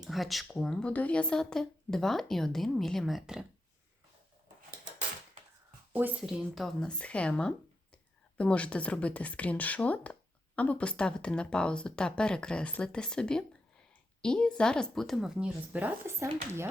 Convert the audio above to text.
Гачком буду в'язати 2,1 мм. Ось орієнтовна схема. Ви можете зробити скріншот або поставити на паузу та перекреслити собі. І зараз будемо в ній розбиратися, як